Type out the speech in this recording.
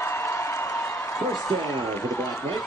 First down for the Black Knights.